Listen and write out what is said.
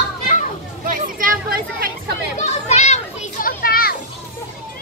Right, sit down, boys. The cake's coming. He's got a bounce. He's got a bounce.